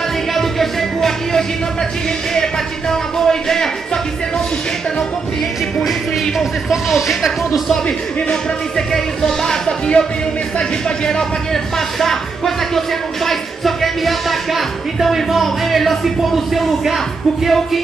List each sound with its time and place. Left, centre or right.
0.3 s music: centre
5.9 s speech: centre
8.7 s speech: centre
11.1 s speech: centre